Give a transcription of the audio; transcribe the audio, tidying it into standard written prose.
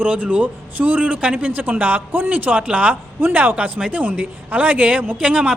రోజులు సూర్యుడు కనిపించకుండా కొన్ని చోట్ల ఉండే అవకాశం అయితే ఉంది. అలాగే ముఖ్యంగా.